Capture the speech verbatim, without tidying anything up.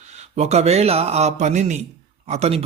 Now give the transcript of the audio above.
ఒకవేళ ఆ పనిని అతని.